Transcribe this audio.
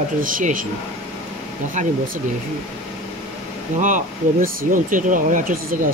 就是线形，然后焊接模式连续。然后我们使用最多的话就是这个。